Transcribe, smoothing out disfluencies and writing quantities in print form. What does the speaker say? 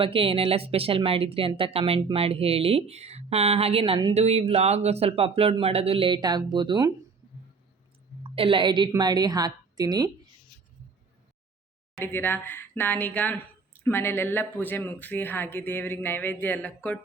ಬಗ್ಗೆ ಏನೆಲ್ಲ ಸ್ಪೆಷಲ್ ಮಾಡಿದ್ರಿ ಅಂತ ಕಮೆಂಟ್ ಮಾಡಿ ಹೇಳಿ. ಹಾಗೆ ನಂದು ಈ ವ್ಲಾಗ್ ಸ್ವಲ್ಪ ಅಪ್ಲೋಡ್ ಮಾಡೋದು ಲೇಟ್ ಆಗ್ಬೋದು, ಎಲ್ಲ ಎಡಿಟ್ ಮಾಡಿ ಹಾಕ್ತೀನಿ. ಮಾಡಿದ್ದೀರಾ? ನಾನೀಗ ಮನೇಲೆಲ್ಲ ಪೂಜೆ ಮುಗಿಸಿ ಹಾಗೆ ದೇವರಿಗೆ ನೈವೇದ್ಯ ಎಲ್ಲ ಕೊಟ್ಟು.